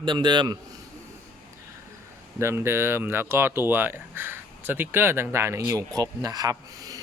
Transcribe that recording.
เดิมๆเดิมๆแล้วก็ตัว สติกเกอร์ต่างๆเนี่ยอยู่ครบนะครับ